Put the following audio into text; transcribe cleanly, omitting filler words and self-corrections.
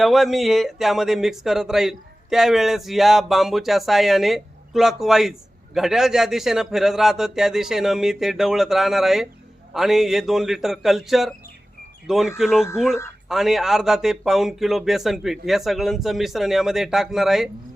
जेव्हा मी हे त्यामध्ये मिक्स करत राहील त्यावेळेस या बांबूच्या साहाय्याने क्लॉकवाईज घड्याळ ज्या दिशेनं फिरत राहतं त्या दिशेनं मी ते ढवळत राहणार आहे. आणि हे 2 litre culture, 2 kilo गूळ आणि अर्धा ते पाऊण किलो बेसन पीठ या सगळ्यांचं मिश्रण यामध्ये टाकणार आहे.